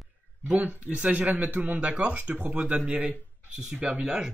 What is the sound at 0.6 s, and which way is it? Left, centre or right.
Speech, right.